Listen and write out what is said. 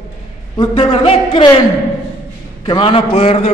¿De verdad creen que van a poder